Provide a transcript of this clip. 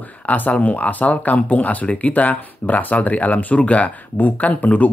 Asal muasal kampung asli kita berasal dari alam surga, bukan penduduk.